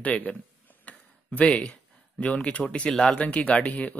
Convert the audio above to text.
Dragon. वे जो उनकी छोटी सी लाल रंग की गाड़ी है।